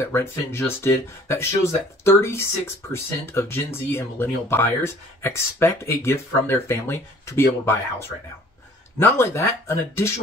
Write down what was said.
That Redfin just did that shows that 36% of Gen Z and millennial buyers expect a gift from their family to be able to buy a house right now. Not only that, an additional